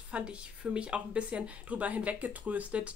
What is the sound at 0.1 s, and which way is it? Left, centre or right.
A woman's voice, right.